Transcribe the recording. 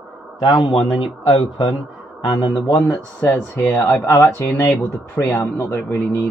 Down one, then you open, and then the one that says here, I've actually enabled the preamp, not that it really needs.